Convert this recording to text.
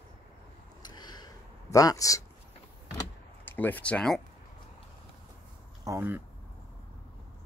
That lifts out on.